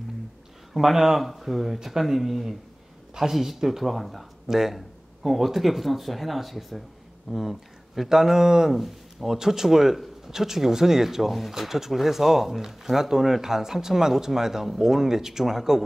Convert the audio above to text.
그럼 만약 그 작가님이 다시 20대로 돌아간다. 네. 그럼 어떻게 부동산 투자를 해나가시겠어요? 일단은 저축이 우선이겠죠. 네. 저축을 해서 네. 종잣돈을 단 3천만, 5천만 원 모으는 데 집중을 할 거고요.